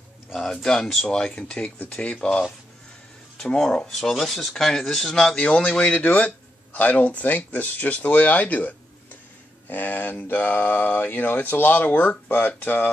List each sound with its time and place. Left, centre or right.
0.3 s speech: centre; by 12.8 s left